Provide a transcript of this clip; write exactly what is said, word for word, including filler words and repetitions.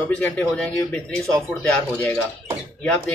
चौबीस घंटे हो जाएंगे, बेहतरीन सॉफ्ट फूड तैयार हो जाएगा। ये आप देख।